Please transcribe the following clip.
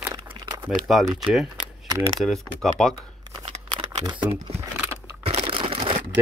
Metalice și bineînțeles cu capac. Deci sunt.